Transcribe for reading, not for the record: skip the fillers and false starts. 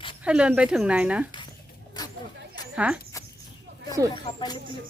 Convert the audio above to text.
ให้เดินไปถึงไหนนะ ฮะ สุด เขาไปลึกๆ